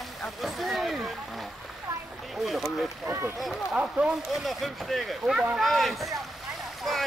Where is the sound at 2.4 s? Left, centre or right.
Centre.